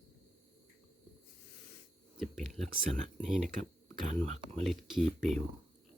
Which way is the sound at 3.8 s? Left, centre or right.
Right.